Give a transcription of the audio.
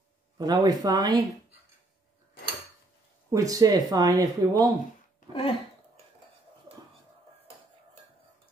But are we fine? We'd say fine if we won.